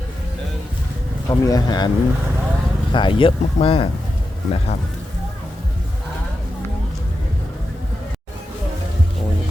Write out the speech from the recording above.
ก็มีอาหาร ขายเยอะมากๆนะครับ โอ้ย